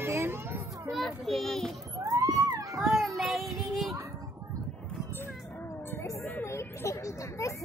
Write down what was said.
Fluffy. Or maybe. They're sleeping. They're